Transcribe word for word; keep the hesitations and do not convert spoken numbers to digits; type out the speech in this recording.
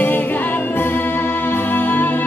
Negarra.